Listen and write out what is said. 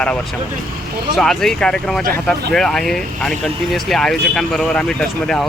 12 वर्षामध्ये. सो आजही कार्यक्रमाच्या हातात वेळ आहे आणि कंटिन्युअसली आयोजकांबरोबर आम्ही टचमध्ये आहोत.